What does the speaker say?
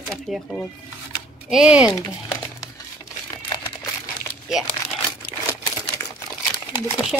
Of Yakult. And, yeah. Hindi ko siya